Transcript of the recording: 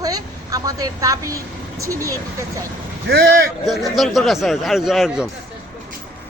হয়ে আমাদের দাবি ছিনিয়ে নিতে চাই। দরকার আছে আরেকজন।